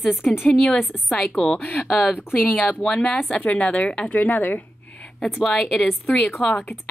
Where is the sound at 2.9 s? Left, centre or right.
Left.